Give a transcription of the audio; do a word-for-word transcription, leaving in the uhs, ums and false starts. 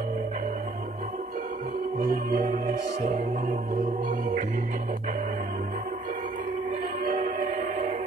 When I saw another demon.